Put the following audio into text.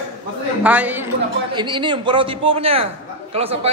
Hai, ini Empurau tipu punya. Kalau sampai.